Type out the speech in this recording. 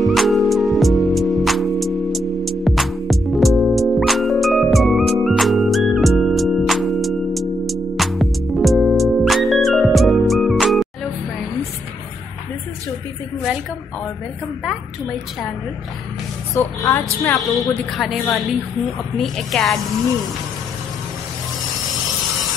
Hello friends, this is Jyoti Singh. Welcome और welcome back to my channel. So आज मैं आप लोगों को दिखाने वाली हूँ अपनी एकेडमी।